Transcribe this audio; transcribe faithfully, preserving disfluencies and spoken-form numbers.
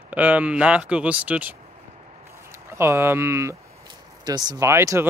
ähm, nachgerüstet. Ähm, des Weiteren